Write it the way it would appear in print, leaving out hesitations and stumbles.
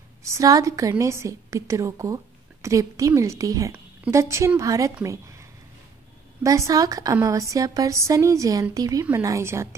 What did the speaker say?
श्राद्ध करने से पितरों को तृप्ति मिलती है। दक्षिण भारत में वैशाख अमावस्या पर शनि जयंती भी मनाई जाती।